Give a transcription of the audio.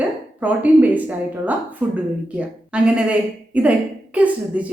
Protein based ആയിട്ടുള്ള food കഴിക്കുക. അങ്ങനെ ഇതൊക്കെ ശ്രദ്ധിച്ചു.